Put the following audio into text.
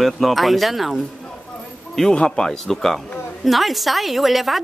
Não apareceu. Ainda não. E o rapaz do carro? Não, ele saiu, ele evadiu.